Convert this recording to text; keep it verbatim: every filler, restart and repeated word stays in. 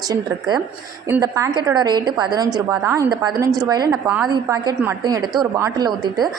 இருக்குது. இந்த பாக்கெட்டோட ரேட்டு பதினஞ்சு ரூபா தான். இந்த பதினஞ்சு ரூபாயில் நான் பாதி பாக்கெட் மட்டும் எடுத்து ஒரு பாட்டிலில் ஊற்றிட்டு.